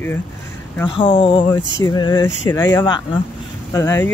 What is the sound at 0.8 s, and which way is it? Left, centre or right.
Speech, centre.